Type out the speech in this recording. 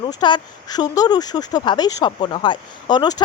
অনুষ্ঠান সুন্দর ও সুষ্ঠুভাবেই সম্পন্ন হয়। অনুষ্ঠান।